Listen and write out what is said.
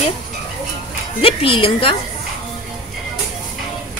Для пилинга.